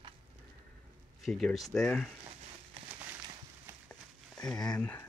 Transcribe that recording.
Figures there. And